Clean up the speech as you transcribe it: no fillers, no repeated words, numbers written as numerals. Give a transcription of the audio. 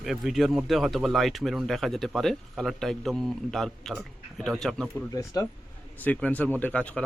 ভিডিওর মধ্যে হয়তো বা লাইট মেরুন দেখা যেতে পারে, কালারটা একদম ডার্ক কালার। এটা হচ্ছে আপনার পুরো ড্রেসটা সিকোয়েন্সের মধ্যে কাজ করা।